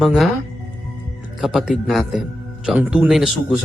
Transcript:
Mga kapatid natin. So ang tunay na sugo sa